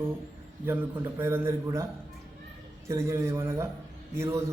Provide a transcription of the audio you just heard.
జమ్మికుంట ప్రజలందరికీ కూడా తెలియజేయడం ఏమనగా, ఈరోజు.